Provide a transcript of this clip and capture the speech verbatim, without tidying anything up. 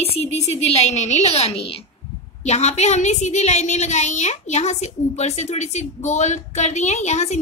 सीधी सीधी लाइनें नहीं लगानी है। यहाँ पे हमने सीधी लाइनें लगाई हैं, यहाँ से ऊपर से थोड़ी सी गोल कर दी है, यहाँ से।